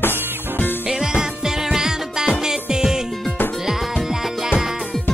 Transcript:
La la la.